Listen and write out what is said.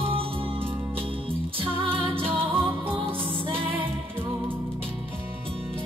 찾아보세요.